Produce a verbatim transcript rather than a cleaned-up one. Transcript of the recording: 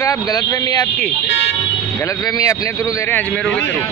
आप गलतफहमी है आपकी, गलतफहमी है, अपने थ्रू दे रहे हैं, अजमेरों के थ्रू।